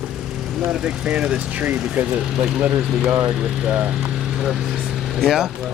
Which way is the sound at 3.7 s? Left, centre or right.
Right.